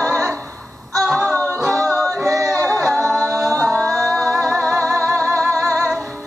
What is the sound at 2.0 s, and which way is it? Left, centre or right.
Singing, right.